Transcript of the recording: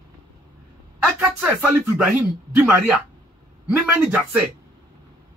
Ɛka kyerɛ Salif Ibrahim Di Maria ne manager sɛ.